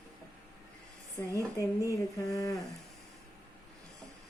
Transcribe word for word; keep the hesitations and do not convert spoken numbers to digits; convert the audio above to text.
ใส่ให้เต็มนี่เลยค่ะ